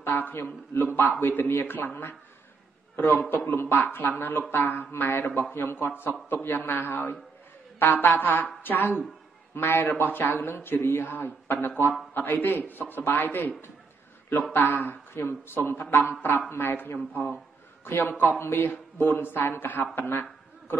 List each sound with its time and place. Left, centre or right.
0.0 s a woman's voice: left
3.5 s speech: left
3.8 s a woman's voice: left
9.6 s a woman's voice: left
18.4 s mantra: left